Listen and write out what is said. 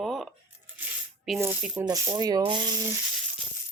Pinupi ko na po yung